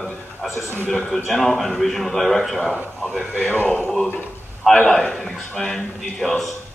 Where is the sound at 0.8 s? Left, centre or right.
Centre.